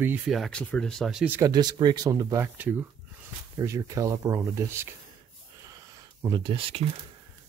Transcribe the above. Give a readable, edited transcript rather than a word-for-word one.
Beefy axle for this size. See, it's got disc brakes on the back too. There's your caliper on a disc. On a disc here.